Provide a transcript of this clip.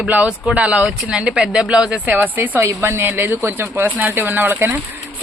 Blouse కూడా అలా వచ్చిందండి. పెద్ద బ్లౌజెస్ వస్తాయి, సో ఇబ్బంది ఏం లేదు. కొంచెం పర్సనాలిటీ ఉన్న వాళ్ళకైనా.